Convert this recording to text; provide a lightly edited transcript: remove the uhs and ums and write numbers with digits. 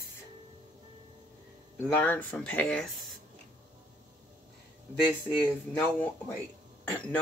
Learn from past. This is no